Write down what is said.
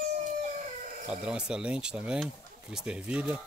Padrão excelente também. Cristervilha.